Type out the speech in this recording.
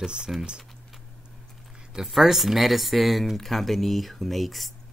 Medicines. The first medicine company who makes